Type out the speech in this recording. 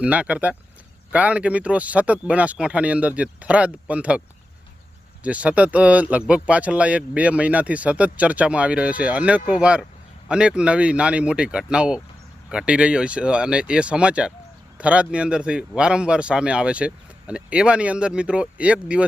ના કરતા, કારણ કે મિત્રો, સતત બનાસકાંઠાની અંદર જે થરાદ પંથક જે સતત લગભગ પાછલા 1-2 મહિનાથી સતત ચર્ચામાં આવી રહ્યો છે. અનેક વાર અનેક નવી નાની મોટી ઘટનાઓ ઘટી રહી હોય છે અને એ સમાચાર થરાદની અંદરથી વારંવાર સામે આવે છે. અને એવાની અંદર મિત્રો, એક દિવસ.